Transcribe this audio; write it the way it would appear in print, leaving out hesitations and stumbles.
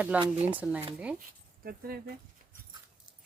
Long beans ఉన్నాయండి.